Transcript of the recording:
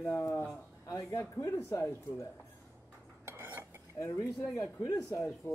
I got criticized for that. And the reason I got criticized for